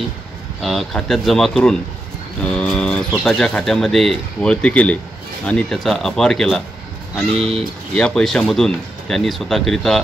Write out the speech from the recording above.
खात्यात जमा करून स्वतःच्या खात्यामध्ये वळते केले आणि त्याचा अपहार केला आणि या पैशामधून त्यांनी स्वतःकरिता.